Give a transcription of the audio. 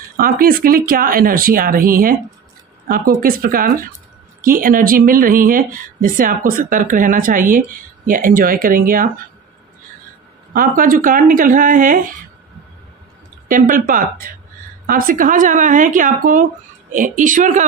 आपकी इसके लिए क्या एनर्जी आ रही है, आपको किस प्रकार की एनर्जी मिल रही है जिससे आपको सतर्क रहना चाहिए या एंजॉय करेंगे आप। आपका जो कार्ड निकल रहा है टेम्पल पाथ, आपसे कहा जा रहा है कि आपको ईश्वर का।